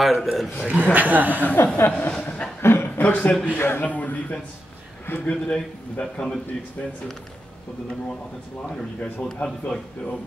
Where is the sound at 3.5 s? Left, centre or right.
Left.